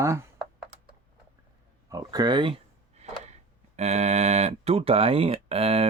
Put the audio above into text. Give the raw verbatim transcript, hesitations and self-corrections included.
Ok. E, tutaj e,